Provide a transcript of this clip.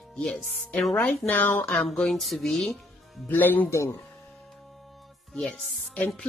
Yes, and right now I'm going to be blending. Yes, and